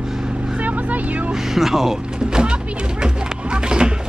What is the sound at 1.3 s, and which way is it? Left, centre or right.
Speech, centre.